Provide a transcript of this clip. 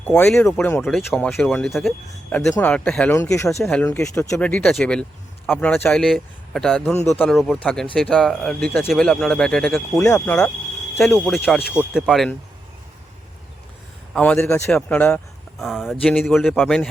কয়েলের ওপরে মোটরে 6 মাসের ওয়ারেন্টি থাকে। আর দেখুন আরেকটা হ্যালন কেস আছে, হ্যালন কেসটা হচ্ছে আপনার ডিটাচেবল। আপনারা চাইলে একটা ধরুন দোতলার ওপর থাকেন, সেটা ডিটাচেবল, আপনারা ব্যাটারিটাকে খুলে আপনারা চাইলে উপরে চার্জ করতে পারেন। আমাদের কাছে আপনারা জেনিথ গোল্ডে পাবেন।